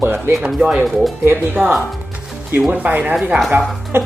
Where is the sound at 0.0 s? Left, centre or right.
Right.